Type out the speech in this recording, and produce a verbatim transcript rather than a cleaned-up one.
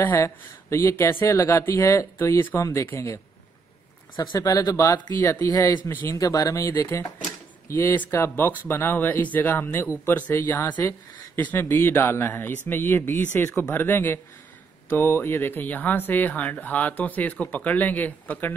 है तो ये कैसे लगाती है तो ये इसको हम देखेंगे। सबसे पहले तो बात की जाती है इस मशीन के बारे में। ये देखें, ये इसका बॉक्स बना हुआ है। इस जगह हमने ऊपर से यहाँ से इसमें बीज डालना है। इसमें ये बीज से इसको भर देंगे तो ये देखें, यहाँ से हाथों से इसको पकड़ लेंगे। पकड़ने।